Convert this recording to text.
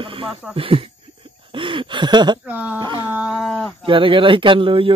Basah. Gara-gara ikan luyu.